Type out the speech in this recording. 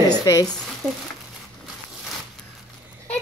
His face.